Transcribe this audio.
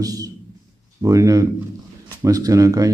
Μπορεί να μας ξανακάνει.